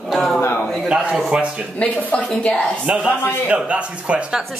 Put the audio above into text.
No. That's your question. Make a fucking guess. No, that's his question. That's his